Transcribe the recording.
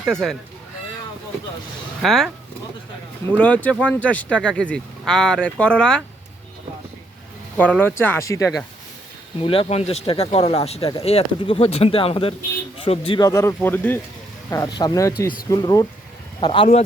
করতেছেন? হ্যাঁ, মূলো হচ্ছে 50 টাকা কেজি। আর করলা? করলা হচ্ছে 80 টাকা। মূলা 50 টাকা, করলা 80 টাকা। এই এতটুকু পর্যন্ত আমাদের সবজি বাজারের পরিধি। আর সামনে হচ্ছে স্কুল রোড। আর আলু।